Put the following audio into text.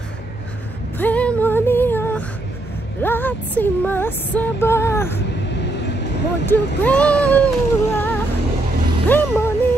Pé mo ní ọ láti máa sábà. Mo dúpẹ́ Olúwa pé mo ní.